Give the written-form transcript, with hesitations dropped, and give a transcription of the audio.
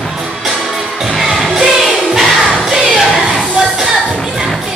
What's up?